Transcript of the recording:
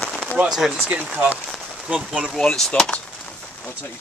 Right, boys, let's get in the car. Come on, while it's stopped. I'll take you.